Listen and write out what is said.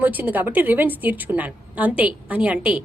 వచ్చింది కాబట్టి రివెంజ్ తీర్చుకున్నాను అంతే అని అంటే.